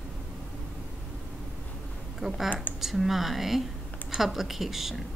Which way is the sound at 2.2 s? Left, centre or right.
Centre.